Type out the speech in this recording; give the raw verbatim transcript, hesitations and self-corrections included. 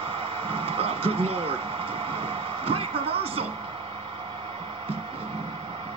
Oh, good Lord. Great reversal.